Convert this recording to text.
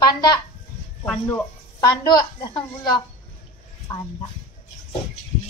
Pandak. Panduk. Panduk dalam buluh. Pandak.